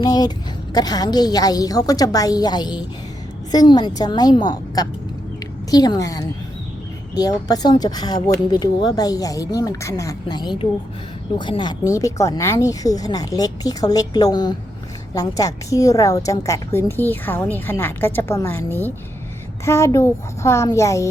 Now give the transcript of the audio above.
ในกระถางใหญ่ ๆ เขาก็จะใบใหญ่ ซึ่งมันจะไม่เหมาะกับ ที่ทำงาน เดี๋ยวป้าส้มจะพาวนไปดูว่าใบใหญ่นี่มันขนาดไหนดูขนาดนี้ไปก่อนนะนี่คือขนาดเล็กที่เขาเล็กลง หลังจากที่เราจำกัดพื้นที่เขาเนี่ยขนาดก็จะประมาณนี้ ถ้าดูความใหญ่